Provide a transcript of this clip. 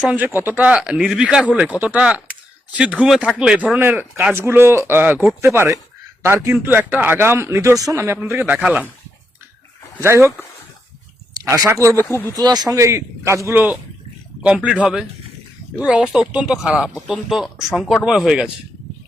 যে কতটা নির্বিকার হলে, কতটা শীতঘুমে থাকলে এ ধরনের কাজগুলো ঘটতে পারে, তার কিন্তু একটা আগাম নিদর্শন আমি আপনাদেরকে দেখালাম। যাই হোক, আশা করব খুব দ্রুততার সঙ্গে এই কাজগুলো কমপ্লিট হবে। এগুলোর অবস্থা অত্যন্ত খারাপ, অত্যন্ত সংকটময় হয়ে গেছে।